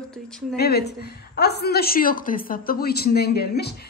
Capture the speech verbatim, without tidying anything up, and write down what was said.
İçimden Evet. geldi. Aslında şu yoktu hesapta. Bu içinden gelmiş.